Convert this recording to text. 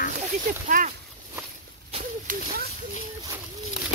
It's just a path.